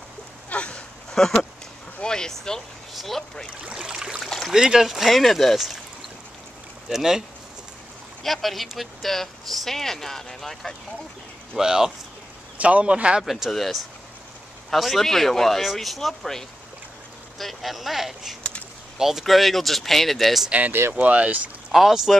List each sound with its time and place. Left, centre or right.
0.5 s a sound: left
1.1 s speech: centre
3.7 s a sound: centre
4.5 s speech: centre
6.9 s speech: centre
8.2 s speech: centre
11.5 s speech: centre
12.5 s speech: right
13.2 s speech: centre
20.9 s speech: right
21.7 s speech: centre